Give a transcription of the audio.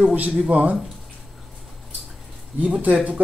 52번 E부터 F까지.